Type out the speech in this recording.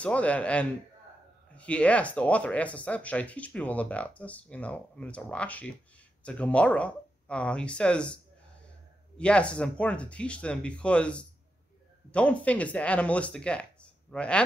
Saw that, and he asked, the author asked the disciple, should I teach people about this? You know, I mean, it's a Rashi, it's a Gemara. He says, yes, it's important to teach them because don't think it's the animalistic act, right?